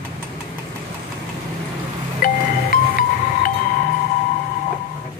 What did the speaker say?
(no speech)